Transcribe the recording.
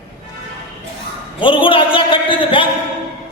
ಮುರುಗುಡ ಅಜ್ಜ ಕಟ್ಟಿದ ಬ್ಯಾಂಕ್.